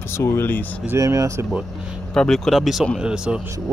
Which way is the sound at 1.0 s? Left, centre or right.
Right.